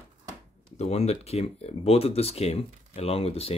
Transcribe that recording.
The one that came, both of this came along with the same.